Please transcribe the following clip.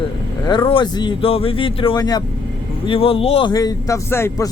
Ерозії, до вивітрювання і вологи, та все, і.